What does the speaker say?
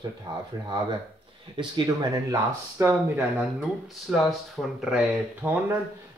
Der Tafel habe. Es geht um einen Laster mit einer Nutzlast von 3 Tonnen.